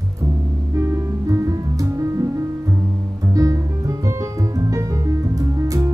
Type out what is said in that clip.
(no speech)